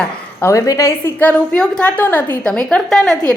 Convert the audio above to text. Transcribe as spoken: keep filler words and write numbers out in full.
હવે બેટા, એ સિક્કાનો ઉપયોગ થતો નથી, તમે કરતા નથી.